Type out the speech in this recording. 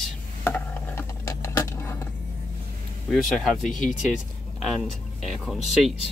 We also have the heated and aircon seats.